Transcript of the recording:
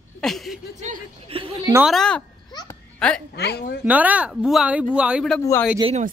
नौरा, अरे नौरा बुआ आ गई, बुआ आ गई बेटा, बुआ आ गई। जय नमस्ते।